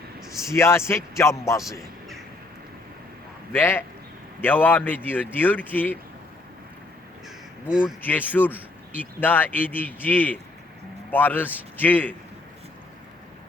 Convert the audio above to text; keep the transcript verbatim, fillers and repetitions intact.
Siyaset cambazı. Ve devam ediyor. Diyor ki bu cesur, ikna edici, barışçı.